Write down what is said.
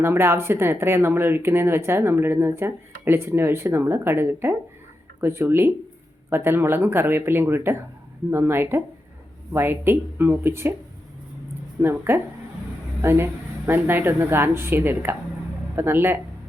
നമ്മുടെ ആവശ്യത്തിന് എത്രയാണ് നമ്മൾ ഒഴിക്കുന്നതെന്ന് വെച്ചാൽ, നമ്മളിടുന്നത് വെച്ചാൽ വെളിച്ചെണ്ണ ഒഴിച്ച് നമ്മൾ കടുകിട്ട് കൊച്ചുള്ളി, വത്തൽമുളകും കറിവേപ്പിലയും കൂടിയിട്ട് നന്നായിട്ട് വഴറ്റി മൂപ്പിച്ച് നമുക്ക് അതിനെ നന്നായിട്ടൊന്ന് ഗാർണിഷ് ചെയ്തെടുക്കാം. അപ്പം നല്ല